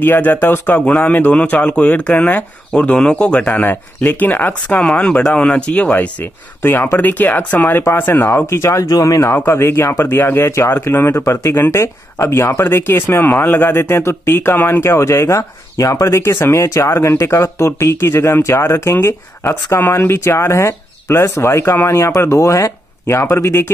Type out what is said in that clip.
दिया जाता है उसका गुणा में दोनों चाल को ऐड करना है और दोनों को घटाना है, लेकिन अक्ष का मान बड़ा होना चाहिए y से। तो यहाँ पर देखिए अक्ष हमारे पास है नाव की चाल, जो हमें नाव का वेग यहाँ पर दिया गया है 4 किलोमीटर प्रति घंटे। अब यहाँ पर देखिए इसमें हम मान लगा देते हैं तो t का मान क्या हो जाएगा, यहाँ पर देखिए समय 4 घंटे का, तो t की जगह हम 4 रखेंगे, अक्ष का मान भी 4 है प्लस y का मान यहाँ पर 2 है। यहाँ पर भी देखिए।